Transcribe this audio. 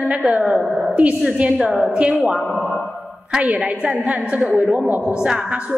那个第四天的天王，他也来赞叹这个韦罗摩菩萨，他说。